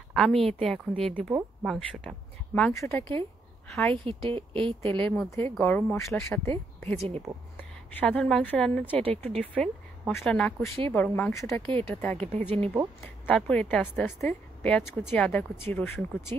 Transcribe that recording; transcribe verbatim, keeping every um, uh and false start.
আমি এতে এখন দিয়ে দিব মাংসটা। মাংসটাকে হাই হিটে এই তেলের মধ্যে গরম মশলার সাথে ভেজে নিব। সাধারণ মাংস রান্নার চেয়ে এটা একটু ডিফারেন্ট। মশলা না কষিয়ে বরং মাংসটাকে এটাতে আগে ভেজে নিব, তারপর এতে আস্তে আস্তে পেঁয়াজ কুচি, আদা কুচি, রসুন কুচি।